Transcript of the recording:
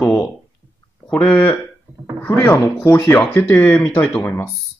と、これ、古谷のコーヒー開けてみたいと思います。